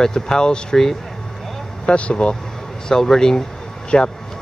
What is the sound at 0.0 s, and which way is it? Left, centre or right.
Speech, centre.